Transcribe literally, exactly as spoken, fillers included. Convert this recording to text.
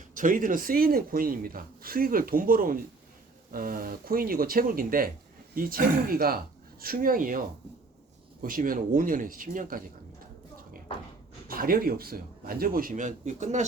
저희들은 쓰이는 코인입니다. 수익을 돈 벌어온 어, 코인이고 채굴기인데 이 채굴기가 수명이요. 보시면 오 년에서 십 년까지 갑니다. 저게 발열이 없어요. 만져보시면 끝나시.